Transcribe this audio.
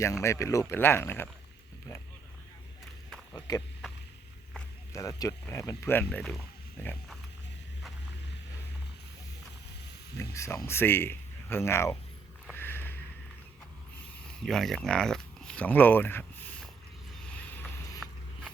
ยังไม่เป็นรูปเป็นร่างนะครับเพื่อนๆก็เก็บ แต่ละจุดให้เพื่อนๆได้ดูนะครับ1 2 4อำเภองาว อยู่ห่างจากงาวสัก2 โลนะครับ